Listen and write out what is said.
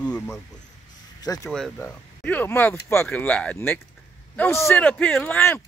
Good motherfucker. Shut your ass down. You a motherfucking lie, nigga. Don't sit up here and lie.